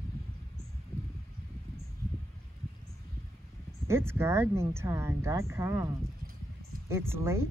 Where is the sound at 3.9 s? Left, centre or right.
Centre.